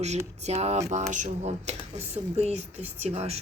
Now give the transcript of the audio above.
Життя, вашого особистості, вашого.